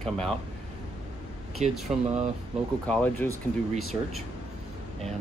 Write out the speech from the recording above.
Come out. Kids from local colleges can do research. And